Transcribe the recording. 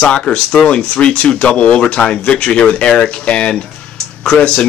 Soccer's thrilling 3-2 double overtime victory here with Eric and Chris. And